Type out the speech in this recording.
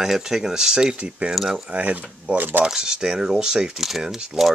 I have taken a safety pin. I had bought a box of standard old safety pins, large.